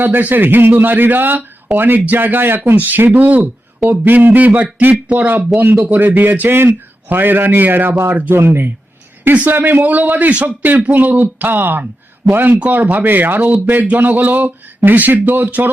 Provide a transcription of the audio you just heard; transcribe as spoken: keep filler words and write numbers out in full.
দেশের হিন্দু নারীরা অনেক জায়গায় এখন সিঁদুর ও বিন্দি বা টিপ পরা বন্ধ করে দিয়েছেন হয়রানি এড়াবার জন্যে। ইসলামী মৌলবাদী শক্তির পুনরুত্থান ভয়ঙ্করভাবে আরো উদ্বেগজনক হলো নিষিদ্ধ।